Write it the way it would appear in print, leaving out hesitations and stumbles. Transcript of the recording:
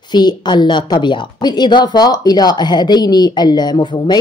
في الطبيعة. بالإضافة إلى هذين المفهومين.